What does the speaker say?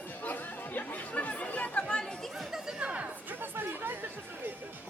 Света, Валя, йдіть сюди до нас. Що попереджайте, що.